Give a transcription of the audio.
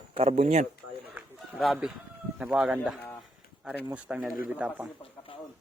Carbon yan. Grabe. Napakaganda. Aring Mustang ni Idol Boy Tapang.